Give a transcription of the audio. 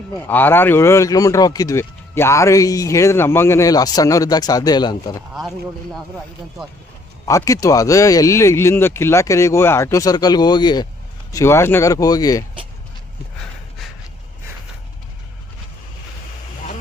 6-6 7-7 kilometre ಹೋಗಿದ್ವಿ. ಯಾರು ಈಗ ಹೇಳಿದ್ರೆ ನಮ್ಮಂಗನೇ ಇಲ್ಲ, ಅಷ್ಟು ಸಣ್ಣವ್ರಿದ್ದಾಗ ಸಾಧ್ಯ ಇಲ್ಲ ಅಂತಾರೆ. 6 7 ಇಲ್ಲ ಅಂದರೂ 5 ಅಂತೂ ಹಾಕಿತ್ತು. ಅದು ಎಲ್ಲಿ ಇಲ್ಲಿಂದ ಕಿಲ್ಲಾಕೆರೆಗೆ ಹೋಗಿ ಆಟೋ ಸರ್ಕಲ್ಗೆ ಹೋಗಿ ಶಿವಾಜಿನಗರಕ್ಕೆ ಹೋಗಿ.